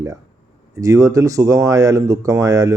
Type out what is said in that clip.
ജീവിതത്തിൽ സുഖമായാലും ദുഃഖമായാലും.